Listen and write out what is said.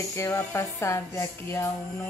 ¿Qué va a pasar de aquí a unos